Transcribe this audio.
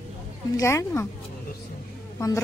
ଯାଏ ନା 15।